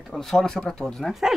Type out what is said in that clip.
O sol nasceu pra todos, né? Sei.